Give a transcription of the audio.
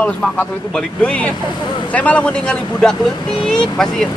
Harus mangkat itu balik deui. Saya malah mau ningali budak leutik pasti.